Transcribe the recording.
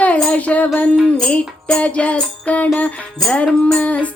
ಕಳಶವನ್ನಿಟ್ಟ ಜಕ್ಕಣ ಧರ್ಮ.